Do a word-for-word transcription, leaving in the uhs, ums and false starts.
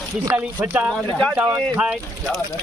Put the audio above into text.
પિસ્તાલીસ, પચાસ, પંચાવન, સાઠ.